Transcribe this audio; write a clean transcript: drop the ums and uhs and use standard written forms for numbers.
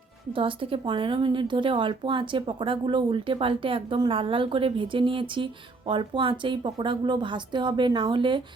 10 থেকে 15 মিনিট ধরে অল্প আঁচে পকোড়াগুলো উল্টে পাল্টে একদম লাল লাল করে ভেজে নিয়েছি। অল্প আঁচেই পকোড়াগুলো ভাজতে হবে, না হলে